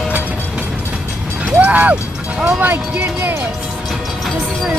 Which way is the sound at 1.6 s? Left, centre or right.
Right.